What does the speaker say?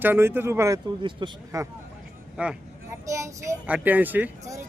चानू इथंच उभा राह, तू दिसतोस. हां हां. 88. 88.